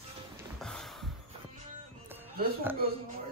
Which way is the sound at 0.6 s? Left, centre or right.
Centre.